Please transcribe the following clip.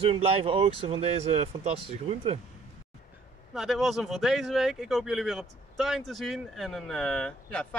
Seizoen blijven oogsten van deze fantastische groenten. Nou, dit was hem voor deze week. Ik hoop jullie weer op de tuin te zien en een ja,